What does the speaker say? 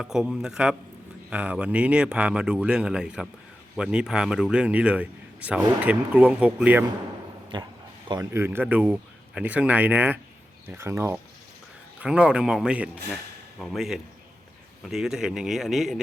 คมนะครับ วันนี้เนี่ยพามาดูเรื่องอะไรครับ วันนี้พามาดูเรื่องนี้เลย เสาเข็มกลวงหกเหลี่ยม นะก่อนอื่นก็ดูอันนี้ข้างในนะ ข้างนอก ข้างนอกเนี่ยมองไม่เห็นนะมองไม่เห็น บางทีก็จะเห็นอย่างนี้ อันนี้